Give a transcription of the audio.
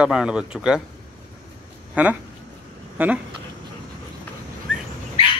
Band बज चुका है, है ना, है ना।